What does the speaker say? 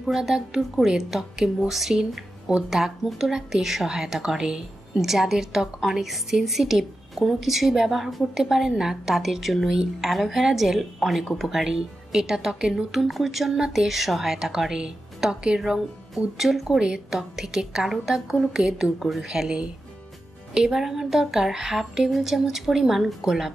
পোড়া দাগ দূর করে ত্বককে মসৃণ ও দাগমুক্ত রাখতে সহায়তা করে। যাদের ত্বক অনেক সেন্সিটিভ, কোনো কিছুই ব্যবহার করতে পারেন না, তাদের জন্য এই aloe vera gel অনেক উপকারী। এটা ত্বকে নতুন কোষ জন্মাতে সহায়তা করে, ত্বকের রং উজ্জ্বল করে ত্বক থেকে কালো দাগগুলোকে দূর করে ফেলে। এবার আমার দরকার হাফ টেবিল চামচ পরিমাণ গোলাপ।